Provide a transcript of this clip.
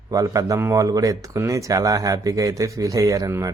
వాళ్ళ పెద్దమ్మ వాళ్ళు కూడా ఎత్తుకుని చాలా హ్యాపీగా అయితే ఫీల్ అయ్యారనమాట.